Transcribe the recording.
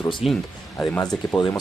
Link, además de que podemos